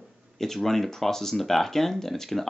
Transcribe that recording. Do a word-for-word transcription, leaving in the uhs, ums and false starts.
It's running a process in the back end, and it's gonna